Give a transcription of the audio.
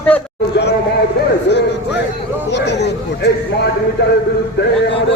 জনমত গড়ে তুলুন। এই স্মার্ট মিটারের বিরুদ্ধে।